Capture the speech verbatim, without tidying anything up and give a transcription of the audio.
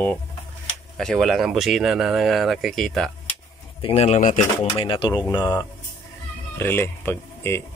Kasi wala nga busina na, na nakikita. Tingnan lang natin kung may natunog na relay pag eh,